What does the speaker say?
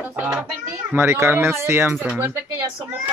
Mari Carmen siempre. Recuerde que ya somos.